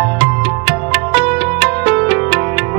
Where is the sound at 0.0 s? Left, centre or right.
Right.